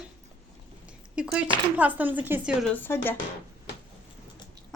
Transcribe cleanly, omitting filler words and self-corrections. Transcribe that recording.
Yukarı çıkın, pastamızı kesiyoruz. Hadi.